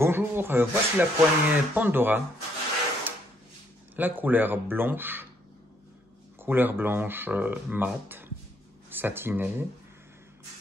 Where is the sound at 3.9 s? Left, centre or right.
Centre.